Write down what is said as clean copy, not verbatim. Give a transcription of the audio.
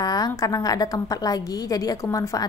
Karena nggak ada tempat lagi, jadi aku manfaatkan.